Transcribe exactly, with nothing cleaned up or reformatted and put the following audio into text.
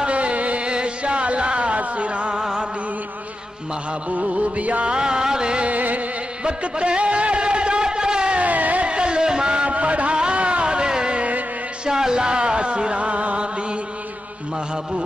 शाला सिरां दी महबूब आवे, वक्ते कलमा पढ़ावे, शाला सिरां दी महबूब।